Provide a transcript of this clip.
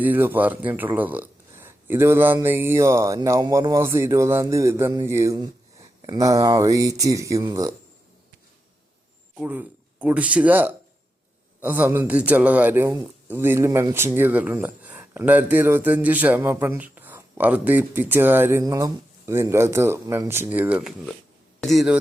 ഇതിൽ പറഞ്ഞിട്ടുള്ളത്. 20-ാം തീയതി, ഈ നവംബർ മാസം 20-ാം തീയതി വിതരണം ചെയ്യും എന്നാണ് അറിയിച്ചിരിക്കുന്നത്. കുടിശ്ശിക സംബന്ധിച്ചുള്ള കാര്യവും ഇതിൽ മെൻഷൻ ചെയ്തിട്ടുണ്ട്. 2025 ക്ഷേമ പെൻഷൻ വർദ്ധിപ്പിച്ച കാര്യങ്ങളും ഇതിന്റെ അകത്ത് മെൻഷൻ ചെയ്തിട്ടുണ്ട്.